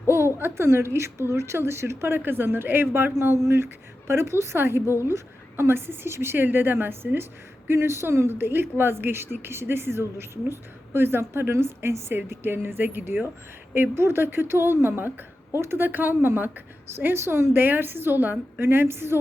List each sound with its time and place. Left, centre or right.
0.1 s a woman's voice: right
15.9 s a woman's voice: right